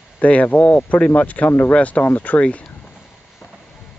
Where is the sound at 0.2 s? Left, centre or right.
Left.